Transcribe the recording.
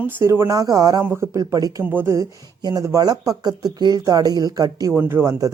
சிறுவனாக 6ஆம் வகுப்பில் படிக்கும்போது எனது வலப்பக்கத்து கீழ்த்தாடையில் கட்டி ஒன்று வந்தது.